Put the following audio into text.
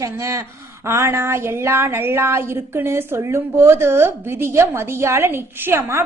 ஆனா எல்லாம் நல்லா இருக்குன்னு சொல்லும் போது விதிய மதியால நிச்சயமா.